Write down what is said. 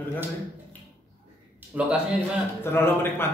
Dengar sih. Lokasinya di mana? Terlalu menikmati.